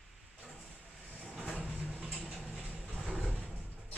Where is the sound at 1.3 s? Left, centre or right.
Centre.